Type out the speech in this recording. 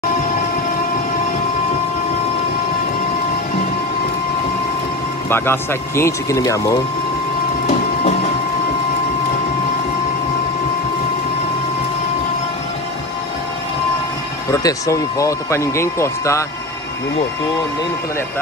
Bagaço sai quente aqui na minha mão. Proteção em volta para ninguém encostar no motor, nem no planetário.